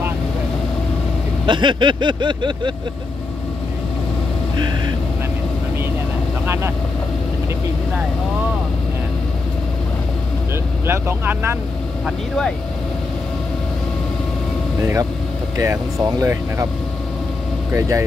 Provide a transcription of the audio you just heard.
บ้านด้วย นั่นเนี่ยมันมีเนี่ยนะสองอันนะ มันได้ปีนขึ้นได้ อ๋อ แล้วสองอันนั้นอันนี้ด้วย นี่ครับเถ้าแก่ทั้งสองเลยนะครับ แก่ใหญ่